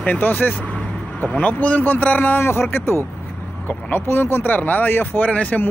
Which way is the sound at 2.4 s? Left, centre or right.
Left.